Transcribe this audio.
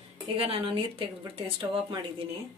ಈಗ ನಾನು ನೀರು ತೆಗೆದ್ಬಿಡ್ತೀನಿ, ಸ್ಟವ್ ಆಫ್ ಮಾಡಿದ್ದೀನಿ.